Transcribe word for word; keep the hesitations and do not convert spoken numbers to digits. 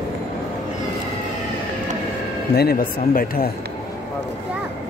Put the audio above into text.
नहीं नहीं, बस हम बैठा है। क्या?